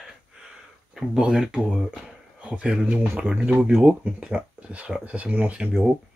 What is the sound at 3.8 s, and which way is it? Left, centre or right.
Speech, centre.